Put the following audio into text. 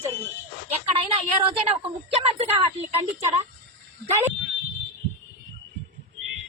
జరిగింది. ఎక్కడైనా ఏ రోజైనా ఒక ముఖ్యమంత్రిగా వాటిని ఖండించాడా? దళిత.